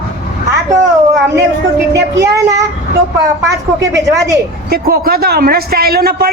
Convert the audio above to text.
हाँ, तो हमने उसको किडनैप किया है ना, तो पांच खोखे भिजवा दे। તે ખોખો તો હમણાં સ્ટાઇલો ન પડે.